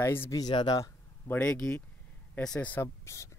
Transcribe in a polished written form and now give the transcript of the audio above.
Price भी ज़्यादा बढ़ेगी। ऐसे सब।